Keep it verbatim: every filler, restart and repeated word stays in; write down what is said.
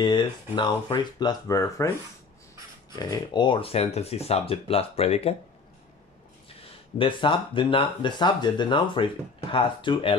Is noun phrase plus verb phrase, okay, or sentence is subject plus predicate. The sub the, the subject, the noun phrase, has two elements.